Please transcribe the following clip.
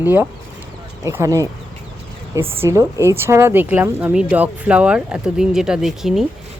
এখানে এসছিল। এছাড়া দেখলাম আমি ডগ ফ্লাওয়ার, এতদিন যেটা দেখিনি।